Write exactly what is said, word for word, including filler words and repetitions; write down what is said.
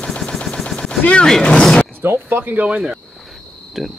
Serious? Don't fucking go in there.